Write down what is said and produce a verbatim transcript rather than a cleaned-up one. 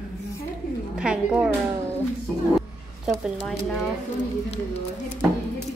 Pangoro. Let's open mine now.